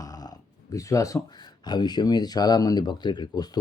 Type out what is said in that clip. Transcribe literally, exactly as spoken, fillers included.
విశ్వాసం. ఆ విషయం మీద చాలామంది భక్తులు ఇక్కడికి వస్తూ.